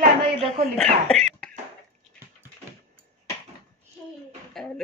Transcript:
ये देखो लिखा है।